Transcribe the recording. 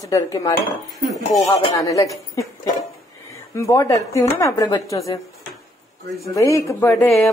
डर के मारे पोहा बनाने लगे। बहुत डरती हूँ ना मैं अपने बच्चों से। भाई एक बड़े।